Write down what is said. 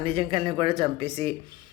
అన్ని జింకల్ని కూడా చంపేసి.